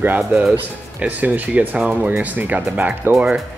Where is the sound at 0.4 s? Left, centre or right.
Centre.